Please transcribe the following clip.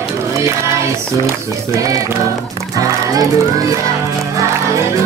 Aleluia, Iisus este Domn. Aleluia, aleluia.